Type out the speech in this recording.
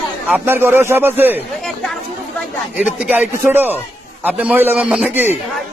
আপনার ঘরেও সাপ আছে? এটার থেকে আরেকটু ছোট। আপনি মহিলা মেম্বার নাকি?